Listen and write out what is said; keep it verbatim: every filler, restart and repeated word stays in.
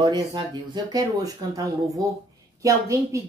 Glórias a Deus. Eu quero hoje cantar um louvor que alguém pediu.